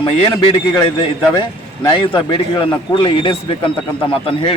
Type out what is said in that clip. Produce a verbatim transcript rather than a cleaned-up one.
ನಮ್ಮ ಏನು ಬೇಡಿಕೆಗಳಿದೆ ಇದ್ದಾವೆ, ನ್ಯಾಯಯುತ ಬೇಡಿಕೆಗಳನ್ನು ಕೂಡಲೇ ಈಡೇರಿಸಬೇಕಂತಕ್ಕಂಥ ಮಾತನ್ನು ಹೇಳಿ.